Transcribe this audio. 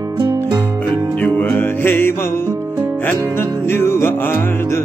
Een nieuwe hemel en een nieuwe aarde.